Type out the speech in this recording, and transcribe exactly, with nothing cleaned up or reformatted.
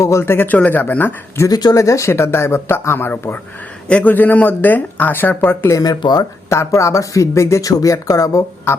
Google থেকে চলে যাবে না। যদি চলে যায়, সেটার দায়বদ্ধ আমার ওপর। একুশ দিনের মধ্যে আসার পর, ক্লেমের পর, তারপর আবার ফিডব্যাক দিয়ে ছবি অ্যাড করাবো।